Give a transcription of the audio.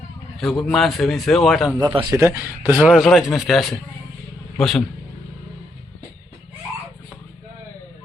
हे बघ, माणसं बिनसं वाटाणं जात असते तर तसं चढायचे नसते असं बसून.